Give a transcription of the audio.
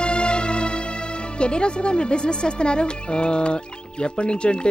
ఎన్ని రోజులుగా మీరు బిజినెస్ చేస్తున్నారు? ఎప్పటి నుంచి అంటే.